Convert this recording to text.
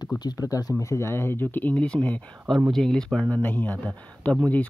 तो कुछ इस प्रकार से मैसेज आया है जो कि इंग्लिश में है और मुझे इंग्लिश पढ़ना नहीं आता। तो अब मुझे।